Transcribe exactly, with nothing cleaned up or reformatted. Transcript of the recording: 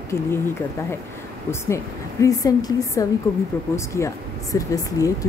के लिए ही करता है। उसने रिसेंटली सवी को भी प्रपोज किया, सिर्फ इसलिए कि।